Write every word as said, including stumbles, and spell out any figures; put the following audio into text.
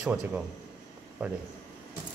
치워 지금 빨리.